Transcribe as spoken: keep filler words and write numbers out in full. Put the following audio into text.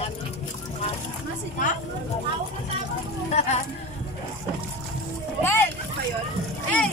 Ha? Hey! Hey!